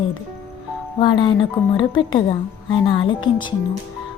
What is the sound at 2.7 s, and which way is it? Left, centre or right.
Speech, centre.